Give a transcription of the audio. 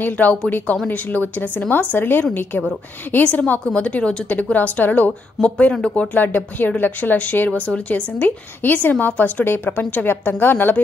Anil Ravipudi combination లో వచ్చిన cinema Sarileru Neekevvaru. ఈ సినిమాకు మొదటి రోజు తెలుగు రాష్ట్రాలలో 32 కోట్ల 77 లక్షల షేర్ వసూలు చేసింది. ఈ cinema first day ప్రపంచవ్యాప్తంగా 40.